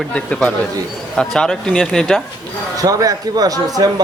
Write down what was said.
দেখতে পারবে। জি। আচ্ছা, আরো একটি নিয়ে আসলেন এটা। সব একই বয়স, সেম।